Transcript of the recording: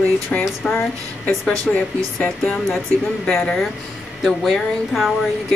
Transfer, especially if you set them, that's even better. The wearing power you get.